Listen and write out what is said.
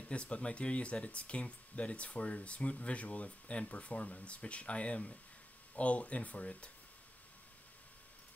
This, but my theory is that it's for smooth visual and performance, which I am all in for it.